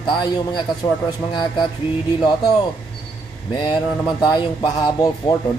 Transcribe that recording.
Tayo mga kaswertres, mga ka-3D Lotto. Meron naman tayong pahabol for today.